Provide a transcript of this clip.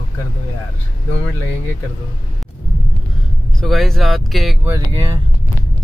कर दो यार, 2 मिनट लगेंगे, कर दो। सो गाइस रात के 1 बज गए हैं।